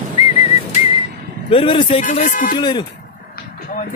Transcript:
വരും വരും, cycle raise കുട്ടികൾ വരും.